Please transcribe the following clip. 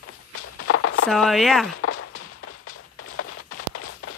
So yeah.